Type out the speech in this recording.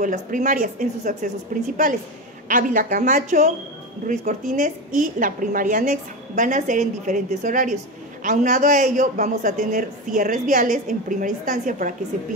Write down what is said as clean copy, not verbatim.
Escuelas primarias en sus accesos principales, Ávila Camacho, Ruiz Cortines y la primaria anexa. Van a ser en diferentes horarios. Aunado a ello, vamos a tener cierres viales en primera instancia para que se